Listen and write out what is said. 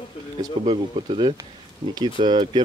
СПб ГУПТД. Никита.